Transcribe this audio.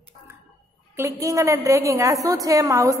Clicking અને dragging, આ શું છે? માઉસ.